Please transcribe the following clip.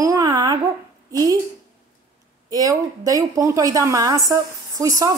Com a água e eu dei o ponto aí da massa, fui só